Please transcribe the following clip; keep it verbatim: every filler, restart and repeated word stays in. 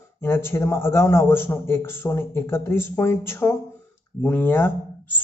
એના છેદમાં અગાઉના વર્ષનો એકસો ને એકત્રીસ પોઈન્ટ છ ગુણ્યા.